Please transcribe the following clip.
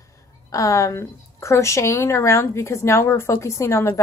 crocheting around because now we're focusing on the